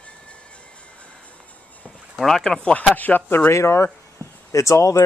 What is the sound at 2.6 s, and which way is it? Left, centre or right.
Speech, left.